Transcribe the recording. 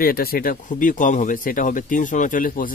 সেটা খুবই কম হবে, সেটা হবে 339।